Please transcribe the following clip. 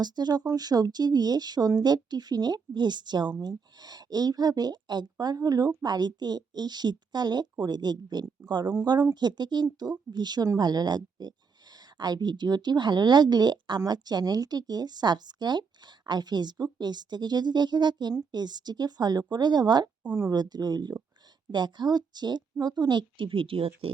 সমস্ত রকম সবজি দিয়ে সন্ধ্যের টিফিনে ভেজ চাউমিন। এইভাবে একবার হলেও বাড়িতে এই শীতকালে করে দেখবেন, গরম গরম খেতে কিন্তু ভীষণ ভালো লাগবে। আর ভিডিওটি ভালো লাগলে আমার চ্যানেলটিকে সাবস্ক্রাইব আর ফেসবুক পেজ থেকে যদি দেখে থাকেন পেজটিকে ফলো করে দেওয়ার অনুরোধ রইল। দেখা হচ্ছে নতুন একটি ভিডিওতে।